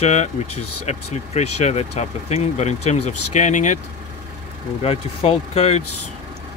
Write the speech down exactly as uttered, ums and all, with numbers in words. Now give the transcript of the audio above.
Which is absolute pressure, that type of thing. But in terms of scanning it, we'll go to fault codes.